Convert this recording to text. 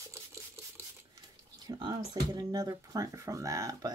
You can honestly get another print from that, but